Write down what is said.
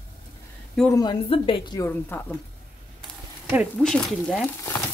Yorumlarınızı bekliyorum tatlım. Evet, bu şekilde.